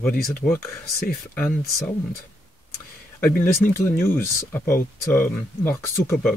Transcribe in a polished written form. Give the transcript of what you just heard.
Everybody's at work, safe and sound. I've been listening to the news about Mark Zuckerberg.